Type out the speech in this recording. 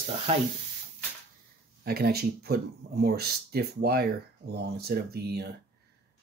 The height, I can actually put a more stiff wire along instead of the